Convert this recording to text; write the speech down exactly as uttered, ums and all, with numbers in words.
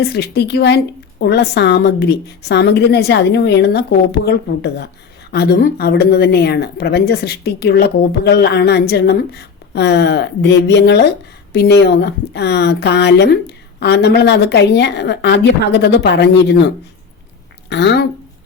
സൃഷ്ടിക്കുവാൻ ഉള്ള സാമഗ്രി, സാമഗ്രി എന്ന് വെച്ചാൽ അതിന് വേണ്ടുന്ന കോപ്പുകൾ കൂട്ടുക, അതും അവിടുന്ന് തന്നെയാണ്. പ്രപഞ്ച സൃഷ്ടിക്കുള്ള കോപ്പുകൾ ആണ് അഞ്ചെണ്ണം. ദ്രവ്യങ്ങൾ, പിന്നെ യോഗ, കാലം. നമ്മളത് കഴിഞ്ഞ ആദ്യ ഭാഗത്തത് പറഞ്ഞിരുന്നു. ആ.